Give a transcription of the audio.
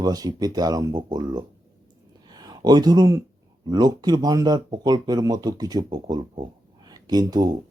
পেতে আরম্ভ করলো। ওই ধরুন লক্ষ্মীর ভাণ্ডার প্রকল্পের মতো কিছু প্রকল্প। কিন্তু।